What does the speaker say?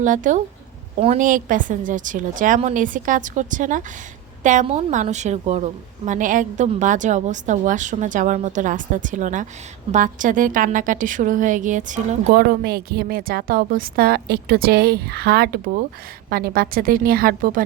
গুলাতেও অনেক প্যাসেঞ্জার ছিল। যেমন এসি কাজ করছে না, তেমন মানুষের গরম, মানে একদম বাজে অবস্থা। ওয়াশরুমে যাওয়ার মতো রাস্তা ছিল না, বাচ্চাদের কান্নাকাটি শুরু হয়ে গিয়েছিল। গরমে ঘেমে যাতা অবস্থা। একটু যে হাঁটবো, মানে বাচ্চাদের নিয়ে হাঁটবো বা।